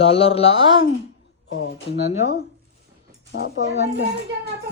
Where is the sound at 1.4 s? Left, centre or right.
Left.